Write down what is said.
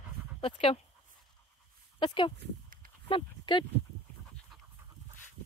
Let's go. Let's go. Come on. Good.